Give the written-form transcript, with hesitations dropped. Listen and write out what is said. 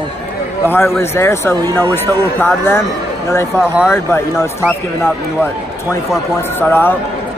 The heart was there, so, you know, we're proud of them. You know, they fought hard, but, you know, it's tough giving up, what, 24 points to start out.